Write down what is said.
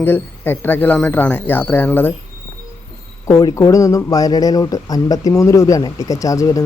8.5 കിലോമീറ്ററാണ് യാത്ര ചെയ്യാനുള്ളത്. കോഴിക്കോട് നിന്നും വയലടയിലോട്ട് 53 രൂപയാണ് ടിക്കറ്റ് ചാർജ് വരുന്നത്.